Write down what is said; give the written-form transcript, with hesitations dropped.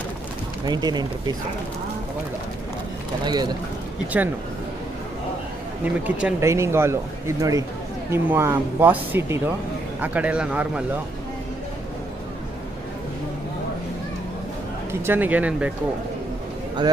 99 rupees. ಪರವಾಗಿಲ್ಲ, ಚೆನ್ನಾಗೇ ಇದೆ. ಕಿಚನ್ನು, ನಿಮ್ಮ ಕಿಚನ್ ಡೈನಿಂಗ್ ಹಾಲು ಇದು ನೋಡಿ, ನಿಮ್ಮ ಬಾಸ್ ಸೀಟ್ ಇದು. ಆ ಕಡೆ ಎಲ್ಲ ನಾರ್ಮಲ್ಲು. ಕಿಚನ್ಗೆ ಏನೇನು ಬೇಕು.